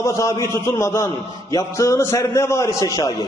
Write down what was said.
Tabi tutulmadan yaptığınız her ne var ise şayet.